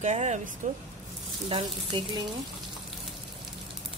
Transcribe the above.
है, अब इसको डाल के सेक लेंगे।